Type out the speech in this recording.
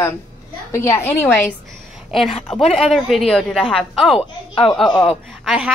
But yeah, anyways, and what other video did I have? Oh. I